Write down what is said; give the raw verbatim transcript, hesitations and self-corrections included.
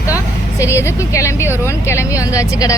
சரி, எதுக்கும் கிளம்பி வருவோன்னு கிளம்பி வந்தாச்சு. கடை.